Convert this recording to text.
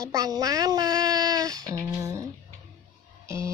Banana.